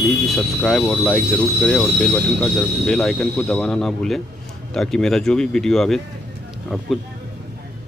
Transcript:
Please subscribe और like ज़रूर करें और बेल आइकन को दबाना ना भूलें, ताकि मेरा जो भी वीडियो आवे आपको।